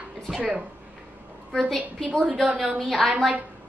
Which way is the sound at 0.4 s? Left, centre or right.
Right.